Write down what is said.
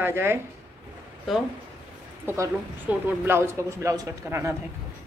आ जाए तो वो कर लूँ सूट वूट, ब्लाउज का कुछ ब्लाउज कट कराना था।